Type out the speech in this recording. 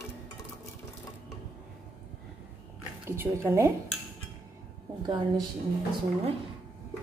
কিছু এখানে গার্নিশিংয়ের জন্য।